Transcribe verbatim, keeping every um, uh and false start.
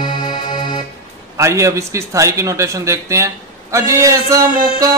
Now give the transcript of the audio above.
आइए अब इसकी स्थायी की नोटेशन देखते हैं। अजी ऐसा मौका।